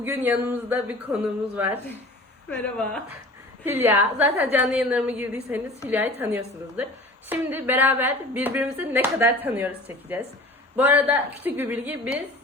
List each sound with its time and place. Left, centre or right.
0.0 s a woman's voice: centre